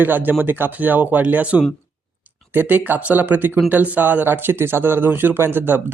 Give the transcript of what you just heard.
राज्यामध्ये कापसाची आवक वाढली असून तेथे कापसाला प्रति क्विंटल 6,800 ते 7,200 रुपयांचा.